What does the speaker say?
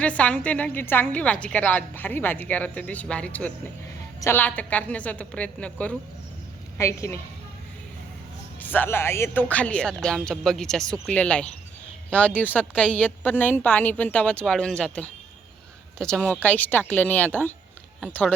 सांगते ना की चांगली भाजी करा आज, भारी भाजी करा, त्या दिवशी भारीच होत नाही. चला आता करण्याचा तर प्रयत्न करू, आहे की नाही? चला येतो खाली. सध्या आमचा बगीचा सुकलेला आहे. ह्या दिवसात काही येत पण नाही आणि पाणी पण तवाच वाढून जातं, त्याच्यामुळं काहीच टाकलं नाही आता. आणि थोडं.